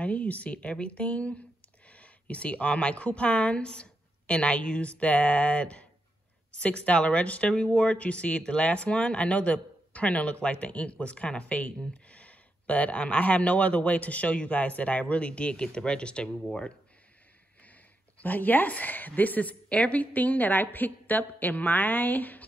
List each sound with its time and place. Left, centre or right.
0.0 s speech: left
18.2 s a woman's voice: left